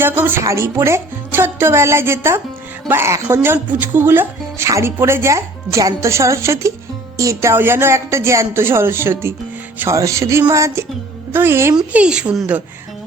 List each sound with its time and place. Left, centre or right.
0.0 s speech: right
0.4 s speech: right
4.6 s speech: right
7.2 s speech: right
7.5 s speech: right
8.5 s speech: right
9.9 s speech: right
11.3 s speech: right
11.9 s speech: centre